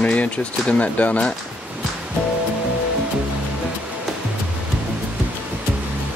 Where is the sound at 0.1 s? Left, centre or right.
Left.